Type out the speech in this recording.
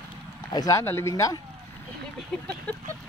Ay saan? Nalibing na?